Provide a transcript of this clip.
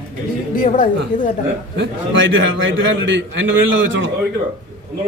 D എവിടെ? ഇത് കേട്ടാ. Right hand D, അതിന്റെ മേളിൽ വെച്ചോളൂ.